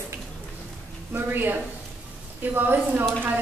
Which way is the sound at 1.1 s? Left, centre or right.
Right.